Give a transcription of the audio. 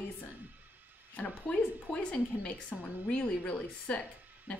And a poison can make someone really, really sick. And